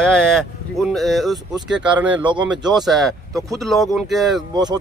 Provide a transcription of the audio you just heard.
है उसके कारण लोगों में जोश है, तो खुद लोग उनके वो।